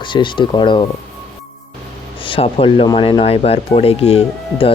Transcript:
সৃষ্টি করো। সাফল্য মানে নয়বার পড়ে গিয়ে।